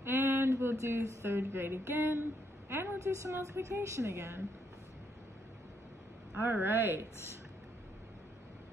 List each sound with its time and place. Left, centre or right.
0.0 s a woman's voice: right
3.2 s a woman's voice: right
6.4 s speech: right